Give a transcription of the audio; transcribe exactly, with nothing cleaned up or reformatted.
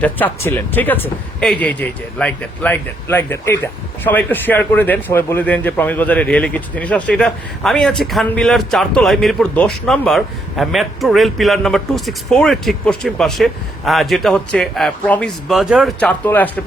এটা চাচ্ছিলেন, ঠিক আছে? এই যে এই যে এই যে like that, like that, like that. এইটা সবাই একটু শেয়ার করে দেন, সবাই বলে দেন যে প্রমিস বাজারে রিয়েলি কিছু জিনিস আসছে। এটা আমি আছি খানবিলার চারতলায়, মিরপুর দশ number metro rail pillar number two six four এর ঠিক পশ্চিম পাশে, আহ, যেটা হচ্ছে প্রমিস বাজার। চারতলায় আসলে।